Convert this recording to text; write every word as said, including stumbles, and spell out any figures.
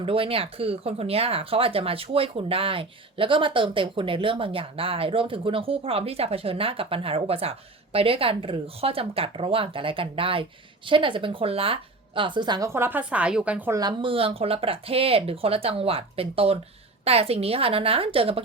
ด้วยเนี่ยคือคนคนนี้ค่ะเขาอาจจะมาช่วยคุณได้ แล้วก็มาเติมเต็มคุณในเรื่องบางอย่างได้ รวมถึงคุณทั้งคู่พร้อมที่จะเผชิญหน้ากับปัญหาและอุปสรรคไปด้วยกันหรือข้อจำกัดระหว่างกันและกันได้ เช่นอาจจะเป็นคนละสื่อสารกันคนละภาษาอยู่กันคนละเมือง คนละประเทศ หรือคนละจังหวัดเป็นต้น แต่สิ่งนี้ค่ะนานๆเจอกัน